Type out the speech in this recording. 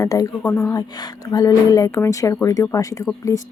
তাই কখনো হয়। তো ভালো লাগে like comment share করে দিও, পাশে থেকো প্লিজ।